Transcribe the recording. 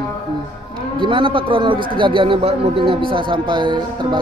Gimana Pak kronologis kejadiannya mobilnya bisa sampai terbalik?